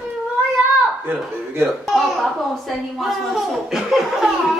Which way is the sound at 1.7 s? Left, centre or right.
Centre.